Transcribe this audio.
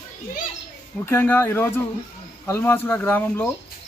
ముఖ్యంగా ఈరోజు అల్మాస్గూడ గ్రామంలో